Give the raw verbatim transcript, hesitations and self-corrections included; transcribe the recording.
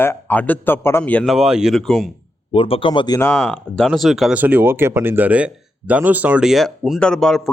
அடுத்த படம் என்னவா இருக்கும்? ஒரு பக்கம் பார்த்தீங்கன்னா தனுஷு கதை சொல்லி ஓகே பண்ணியிருந்தார். தனுஷ் தன்னுடைய உண்டர்பால்.